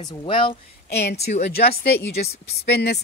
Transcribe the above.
As well. And to adjust it, you just spin this.